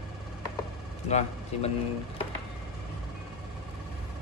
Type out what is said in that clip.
Rồi thì mình.